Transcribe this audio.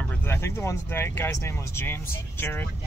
I think that guy's name was James Jared.